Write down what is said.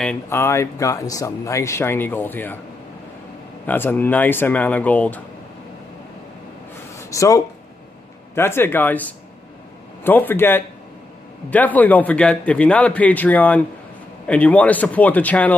And I've gotten some nice shiny gold here. That's a nice amount of gold. So, that's it, guys. Don't forget, definitely don't forget, if you're not a Patreon and you want to support the channel,